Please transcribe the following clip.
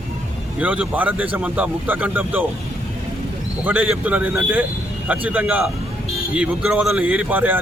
ఈరోజు భారతదేశం అంతా ముక్తకంఠంతో ఒకటే చెప్తున్నారు ఏంటంటే, ఖచ్చితంగా ఈ ఉగ్రవాదులను ఏరిపారేయాలి.